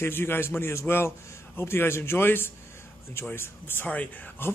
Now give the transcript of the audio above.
Saves you guys money as well. I hope you guys enjoys. I'm sorry. I hope